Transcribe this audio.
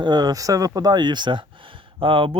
Все випадає і все. А